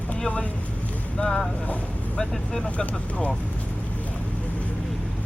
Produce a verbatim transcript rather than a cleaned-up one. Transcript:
Білий на медицину катастроф.